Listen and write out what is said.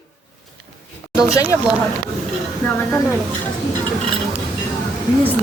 Продолжение влога. Да, мене.